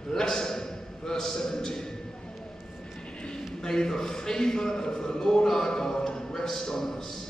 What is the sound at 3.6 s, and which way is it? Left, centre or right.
A man's voice, left.